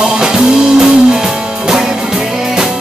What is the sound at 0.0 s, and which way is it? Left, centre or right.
Music, centre.